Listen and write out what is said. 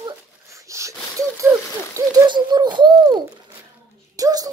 Dude, there's a little hole. There's a